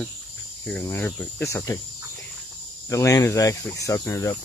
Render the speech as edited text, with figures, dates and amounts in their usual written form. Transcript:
Here and there, but it's okay. The land is actually sucking it up.